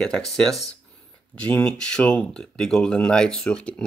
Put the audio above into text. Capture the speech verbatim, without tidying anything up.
Access. Jimmy Schuldt des Golden Knights sur.